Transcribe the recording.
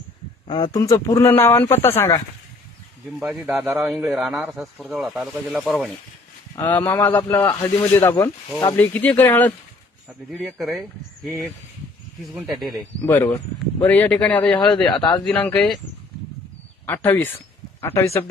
तुमचं पूर्ण नाव आणि पत्ता सांगा. लिंबाजी दादाराव इंगळे, राहणार ससपूरजवळा, तालुका जिल्हा परभणी. मामा, आज आपल्या हळदीमध्ये आहेत आपण. हो. तर आपली किती एकर आहे हळद? आपली 1.5 एकर आहे. हे एक 30 गुंठ्यात ढेल आहे. बरोबर. बरं, या ठिकाणी आता ही हळद आहे. आता आज दिनांक आहे 28 सप्टेंबर.